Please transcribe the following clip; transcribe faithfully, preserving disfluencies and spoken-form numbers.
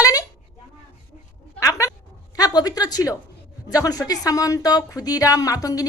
বলেনি আপনার? হ্যাঁ, পবিত্র ছিল। যখন সতীশ সামন্ত, ক্ষুদিরাম, মাতঙ্গিনী।